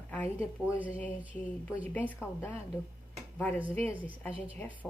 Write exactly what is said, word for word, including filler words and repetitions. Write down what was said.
Aí depois a gente, depois de bem escaldado, várias vezes, a gente refoga.